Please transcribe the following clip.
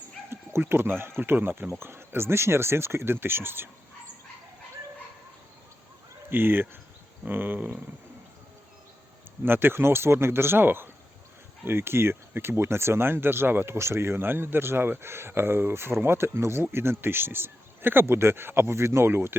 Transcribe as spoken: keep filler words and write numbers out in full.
Культурна, культурний напрямок — знищення росіянської ідентичності. І е, на тих новостворених державах, які, які будуть національні держави, а також регіональні держави, е, формувати нову ідентичність, яка буде або відновлювати.